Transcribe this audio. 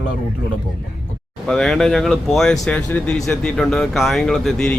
റൂട്ടിലൂടെ പോകുമ്പോൾ. അപ്പോൾ വേണ്ട, ഞങ്ങൾ പോയ സ്റ്റേഷനിൽ തിരിച്ചെത്തിയിട്ടുണ്ട്. കായംകുളത്ത്.